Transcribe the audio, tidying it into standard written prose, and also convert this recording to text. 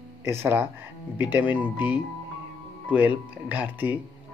এছাড়া vitamin B12 ঘাটতি।